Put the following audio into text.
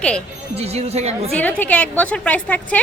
জি, 0 থেকে 1 বছর। 0 থেকে 1 বছর প্রাইস থাকছে।